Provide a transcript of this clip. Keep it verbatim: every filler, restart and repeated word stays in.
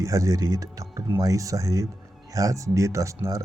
हजेरीत doctor Maisaheb ह्याच देत असणार.